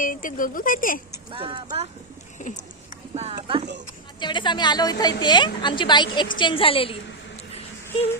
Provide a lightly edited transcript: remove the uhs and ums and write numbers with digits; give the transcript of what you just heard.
ते गोगू खाते. बाबा बाबा, मागच्या वेळेस आम्ही आलो इथं, इथे आमची बाईक एक्सचेंज झालेली.